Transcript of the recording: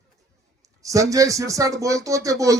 संजय शिरसाट बोलतो ते बोलतो.